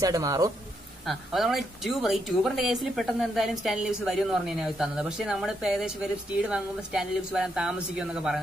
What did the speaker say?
ആയിട്ട് മാറും. അപ്പോൾ നമ്മൾ ഈ ട്യൂബറിന്റെ കേസിൽ പെട്ടെന്ന് എന്തായാലും സ്റ്റാൻഡ് ലീവ്സ് വരും എന്ന് പറഞ്ഞു കഴിഞ്ഞാൽ തന്നത്. പക്ഷേ നമ്മളിപ്പോൾ ഏകദേശം വരും സ്റ്റീഡ് വാങ്ങുമ്പോൾ സ്റ്റാൻഡ് ലീവ്സ് വരാൻ താമസിക്കും എന്നൊക്കെ പറയുന്നത്.